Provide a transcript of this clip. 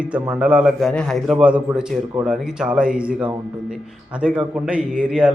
మండలాలకు కానీ హైదరాబాద్కు కూడా చేరుకోవడానికి చాలా ఈజీగా ఉంటుంది. అంతేకాకుండా ఈ ఏరియా.